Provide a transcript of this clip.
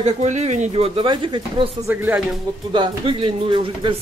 Какой ливень идет. Давайте хоть просто заглянем вот туда. Выглянем, ну я уже теперь.